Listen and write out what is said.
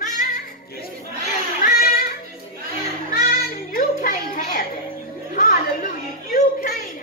Mine. It's mine. It's mine, and you can't have it. Hallelujah. You can't.